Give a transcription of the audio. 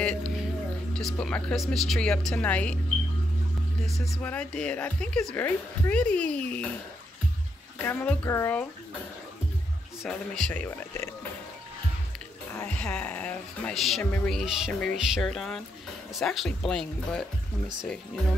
Just put my Christmas tree up tonight. This is what I did. I think it's very pretty. Got my little girl. So let me show you what I did. I have my shimmery, shimmery shirt on. It's actually bling, but let me see. You know